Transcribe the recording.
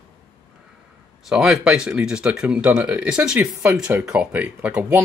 So I've basically just done essentially a photocopy, like a